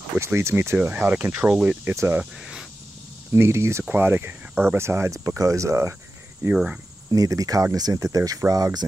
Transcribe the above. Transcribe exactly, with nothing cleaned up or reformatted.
Which leads me to how to control it. It's a need to use aquatic herbicides because uh, you need to be cognizant that there's frogs.